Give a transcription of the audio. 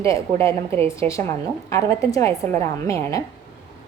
കൂടെ നമുക്ക് രജിസ്ട്രേഷൻ വന്നു. 65 വയസ്സുള്ളൊരു അമ്മയാണ്.